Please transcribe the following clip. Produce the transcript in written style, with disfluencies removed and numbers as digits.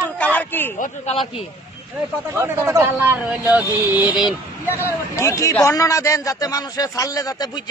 Colour কি? অটোর colour কি? কালার হইল গ্রিন। কি কি বর্ণনা দেন যাতে মানুষে ছাড়লে যাতে বুঝ।